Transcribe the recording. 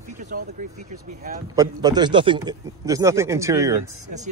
Features all the great features we have. But there's nothing interior.